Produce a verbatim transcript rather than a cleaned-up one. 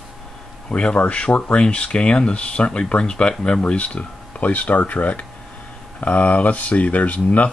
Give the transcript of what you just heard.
We have our short range scan. This certainly brings back memories to play Star Trek. Uh, let's see, there's nothing.